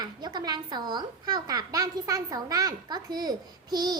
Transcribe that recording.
ยกกำลังสองเท่ากับด้านที่สั้น 2 ด้านก็คือ P